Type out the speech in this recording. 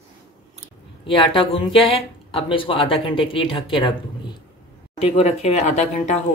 ये आटा गूंद गया है। अब मैं इसको आधा घंटे के लिए ढक के रख दूँगी। आटे को रखे हुए आधा घंटा हो।